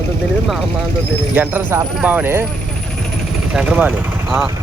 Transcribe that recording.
తెలియదు, మా అమ్మ అంతో తెలియదు. ఎంట్రన్స్ ఆపకు బావని, శంకర్ బావని.